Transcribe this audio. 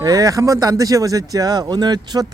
예, 한 번도 안 드셔보셨죠? 오늘 추어.